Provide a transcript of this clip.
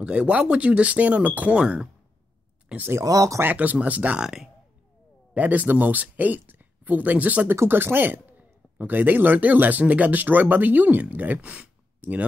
Okay, why would you just stand on the corner and say all crackers must die? That is the most hateful thing, just like the Ku Klux Klan. Okay, they learned their lesson. They got destroyed by the Union, okay?